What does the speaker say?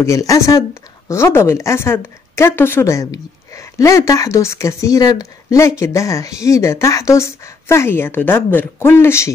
الأسد، غضب الأسد كالتسونامي، لا تحدث كثيرا لكنها حين تحدث فهي تدمر كل شيء.